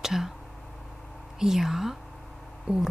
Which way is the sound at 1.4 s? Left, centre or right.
Centre.